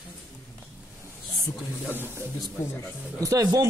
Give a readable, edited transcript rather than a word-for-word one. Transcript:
Сука, беспомощный. Уставь бомбу.